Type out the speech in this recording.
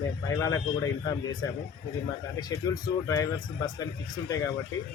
మేము పై వాళ్ళకు కూడా ఇన్ఫార్మ్ చేశాము. ఇది మాకు అంటే షెడ్యూల్స్, డ్రైవర్స్, బస్సులు అన్ని ఫిక్స్ ఉంటాయి కాబట్టి.